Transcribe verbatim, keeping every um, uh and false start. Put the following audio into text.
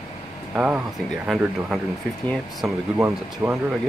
are. I think they're a hundred to a hundred and fifty amps. Some of the good ones are two hundred, I guess.